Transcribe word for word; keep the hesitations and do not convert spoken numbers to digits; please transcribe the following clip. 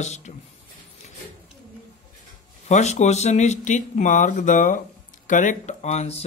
First question is tick mark the correct answer.